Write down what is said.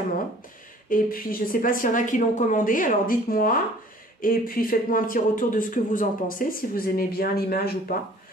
Et puis, je ne sais pas s'il y en a qui l'ont commandé, alors dites-moi. Et puis, faites-moi un petit retour de ce que vous en pensez, si vous aimez bien l'image ou pas.